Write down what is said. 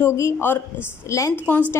होगी और length constant.